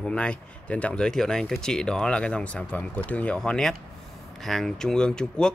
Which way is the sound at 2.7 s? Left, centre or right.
Left.